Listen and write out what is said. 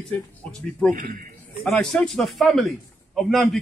Or to be broken. And I say to the family of Nnamdi.